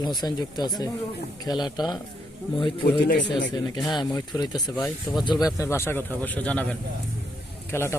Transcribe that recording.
হোসেন যুক্ত আছে। খেলাটা মহিতপুর হইতেছে আছে নাকি? হ্যাঁ, মহিতপুর হইতেছে ভাই। তোফাজ্জল ভাই, আপনার বাসা কথা অবশ্যই জানাবেন। খেলাটা।